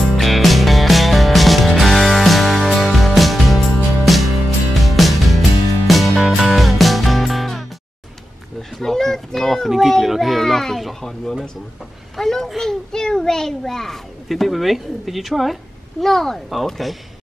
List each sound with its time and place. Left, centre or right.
0.0 s music: centre
8.8 s children playing: centre
9.8 s a sound: centre
14.3 s speech: centre
16.0 s speech: centre